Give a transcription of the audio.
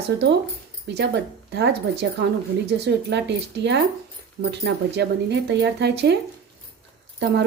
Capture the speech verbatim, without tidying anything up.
તો બીજા બધા જ ભજીયા ખાવાનું ભૂલી જશો, એટલા ટેસ્ટી આ મઠના ભજીયા બનીને તૈયાર થાય છે. તમારું.